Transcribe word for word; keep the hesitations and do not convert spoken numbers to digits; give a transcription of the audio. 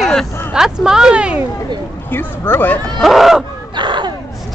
That's mine. You threw it.